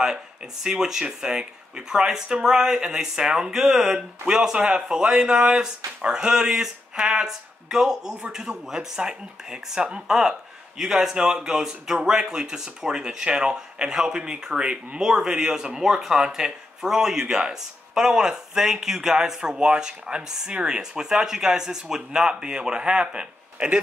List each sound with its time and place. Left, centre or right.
0.7 s speech: centre
10.8 s speech: centre